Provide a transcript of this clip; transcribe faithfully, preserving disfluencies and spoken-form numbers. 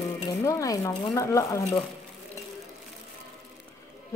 Cái nước này nó có lợ lợ là được.